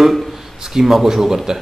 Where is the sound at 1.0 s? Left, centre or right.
Centre.